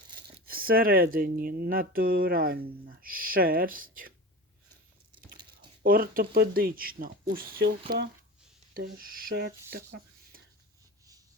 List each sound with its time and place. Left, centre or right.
0.4 s speech: right
5.8 s speech: right